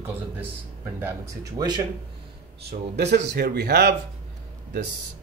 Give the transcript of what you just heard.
Because of this pandemic situation. So this is, here we have this.